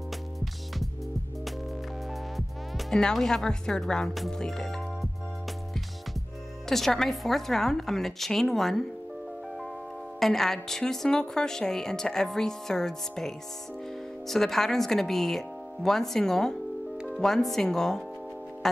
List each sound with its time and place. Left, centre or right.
2.3 s speech: centre
6.7 s speech: centre
10.2 s a woman's voice: centre